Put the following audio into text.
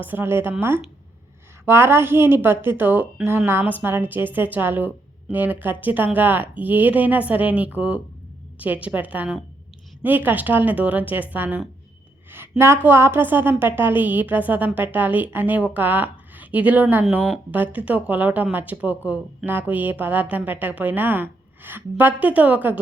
అవసరం లేదమ్మా. వారాహి అని భక్తితో నా నామస్మరణ చేస్తే చాలు, నేను ఖచ్చితంగా ఏదైనా సరే నీకు చేర్చి పెడతాను, నీ కష్టాలని దూరం చేస్తాను. నాకు ఆ ప్రసాదం పెట్టాలి, ఈ ప్రసాదం పెట్టాలి అనే ఒక ఇదిలో నన్ను భక్తితో కొలవటం మర్చిపోకు. నాకు ఏ పదార్థం పెట్టకపోయినా భక్తితో ఒక